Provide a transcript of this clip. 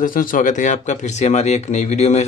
दोस्तों, स्वागत है आपका फिर से हमारी एक नई वीडियो में।